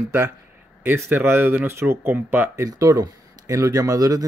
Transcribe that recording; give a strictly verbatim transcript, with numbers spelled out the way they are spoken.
Este radio de nuestro compa el Toro. En los llamadores de